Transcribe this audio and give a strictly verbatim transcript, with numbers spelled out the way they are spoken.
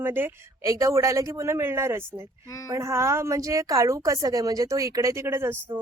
मध्ये एकदा उडाला की पुन्हा मिळणारच नाही. पण हा म्हणजे काळू कसं काय, म्हणजे तो इकडे तिकडेच असतो.